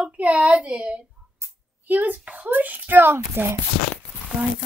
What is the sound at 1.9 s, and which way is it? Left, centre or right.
A child's voice, right.